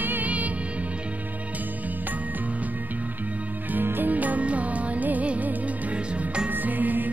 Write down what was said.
In the morning.